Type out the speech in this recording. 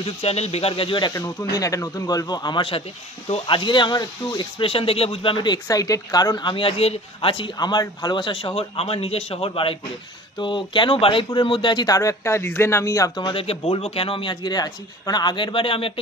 YouTube channel বেকার graduate, একটা নতুন দিন, একটা নতুন গল্প আমার সাথে। তো আজকের আমার একটু এক্সপ্রেশন দেখলে বুঝবে আমি একটু এক্সাইটেড, কারণ আমি আজকের আছি আমার ভালোবাসার শহর, আমার নিজের শহর বারুইপুরে। তো কেন বারুইপুরের মধ্যে আছি তারও একটা রিজন আমি তোমাদেরকে বলবো কেন আমি আজকের আছি। কারণ আগের বারে আমি একটা